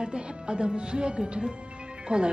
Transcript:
Hep adamı suya götürüp kolay.